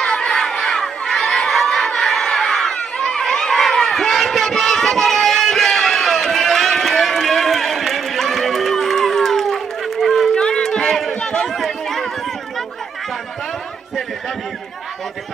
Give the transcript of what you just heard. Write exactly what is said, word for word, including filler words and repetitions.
¡Fuerte aplauso para ellos! Bien, bien, bien, bien, bien, bien, bien. Pero estoy seguro, estoy seguro, cantar se les da bien, porque